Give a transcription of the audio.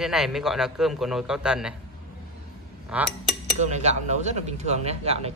Thế này mới gọi là cơm của nồi cao tần này. Đó, cơm này gạo nấu rất là bình thường đấy, gạo này.